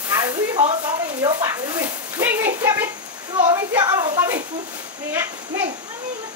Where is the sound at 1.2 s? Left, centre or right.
Centre.